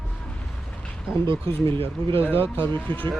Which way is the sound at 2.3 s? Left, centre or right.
Left.